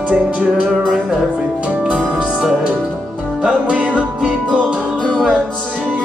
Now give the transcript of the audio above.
Danger in everything you say, and we the people who answer.